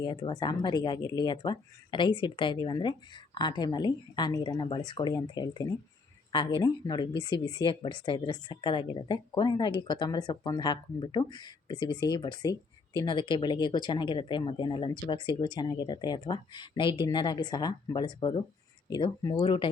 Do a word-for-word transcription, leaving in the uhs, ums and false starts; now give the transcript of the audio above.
ಅಥವಾ ಸಾಂಬಾರಿಗಾಗಿರಲಿ ಅಥವಾ ರೈಸ್ ಇಡ್ತಾಯಿದ್ದೀವಿ ಅಂದರೆ ಆ ಟೈಮಲ್ಲಿ ಆ ನೀರನ್ನು ಬಳಸ್ಕೊಳ್ಳಿ ಅಂತ ಹೇಳ್ತೀನಿ. ಹಾಗೆಯೇ ನೋಡಿ, ಬಿಸಿ ಬಿಸಿಯಾಗಿ ಬಡಿಸ್ತಾಯಿದ್ರೆ ಸಕ್ಕತ್ತಾಗಿರುತ್ತೆ. ಕೊನೆಯದಾಗಿ ಕೊತ್ತಂಬರಿ ಸೊಪ್ಪೊಂದು ಹಾಕ್ಕೊಂಡ್ಬಿಟ್ಟು ಬಿಸಿ ಬಿಸಿ ಬಡಿಸಿ ತಿನ್ನೋದಕ್ಕೆ ಬೆಳಗ್ಗೆಗೂ ಚೆನ್ನಾಗಿರುತ್ತೆ, ಮಧ್ಯಾಹ್ನ ಲಂಚ್ ಬಾಕ್ಸಿಗೂ ಚೆನ್ನಾಗಿರುತ್ತೆ, ಅಥವಾ ನೈಟ್ ಡಿನ್ನರಾಗಿ ಸಹ ಬಳಸ್ಬೋದು. ಇದು ಮೂರು ಟೈಮ್.